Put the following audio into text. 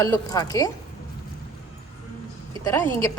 ಕಲ್ಲುಪ್ಪು ಹಾಕಿ ಈ ಥರ ಹೀಗೆ.